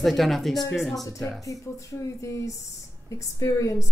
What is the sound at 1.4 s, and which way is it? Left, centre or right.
A woman's voice, left.